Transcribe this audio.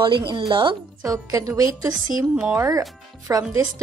Falling in Love. So can't wait to see more from this.